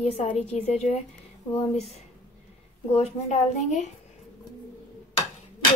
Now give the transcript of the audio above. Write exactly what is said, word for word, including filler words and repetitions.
ये सारी चीज़ें जो है वो हम इस गोश्त में डाल देंगे।